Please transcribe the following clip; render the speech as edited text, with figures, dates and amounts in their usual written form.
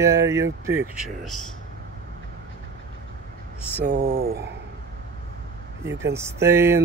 Are your pictures. So you can stay in.